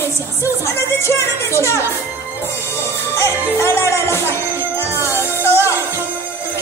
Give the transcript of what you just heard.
来，你请，来，你请。哎，来来来来来，啊，倒啊。